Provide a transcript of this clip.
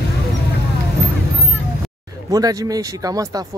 Bun, dragii mei, și cam asta a fost.